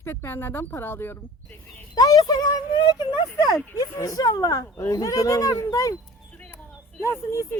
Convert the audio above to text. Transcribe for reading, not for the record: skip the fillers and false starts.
Etmeyenlerden para alıyorum. Dayı selamünaleyküm, nasılsın? İyisin inşallah. Nereden ardın dayım? Nasılsın, iyisin?